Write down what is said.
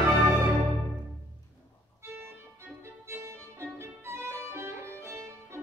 (no speech)